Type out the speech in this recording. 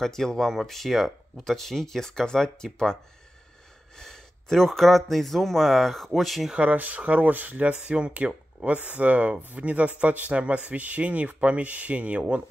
Хотел вам вообще уточнить и сказать, типа, трехкратный зум очень хорош для съемки в недостаточном освещении в помещении. Он